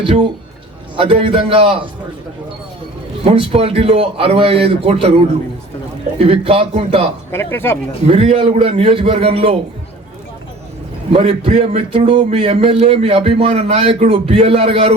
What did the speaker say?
అదేవిధంగా మున్సిపాలిటీలో 65 కోట్ల రోడ్లు. ఇవి కాకుండా మిర్యాలగూడ నియోజకవర్గంలో మరి ప్రియ మిత్రుడు, మీ ఎమ్మెల్యే, మీ అభిమాన నాయకుడు బిఎల్ఆర్ గారు.